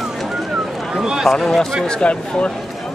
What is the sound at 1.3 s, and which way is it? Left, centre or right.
Speech, centre.